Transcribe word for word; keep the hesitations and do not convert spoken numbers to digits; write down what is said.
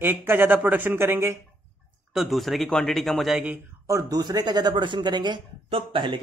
एक का ज़्यादा प्रोडक्शन करेंगे तो दूसरे की क्वांटिटी कम हो जाएगी और दूसरे का ज़्यादा प्रोडक्शन करेंगे तो पहले की।